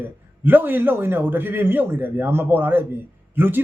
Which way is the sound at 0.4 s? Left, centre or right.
Right.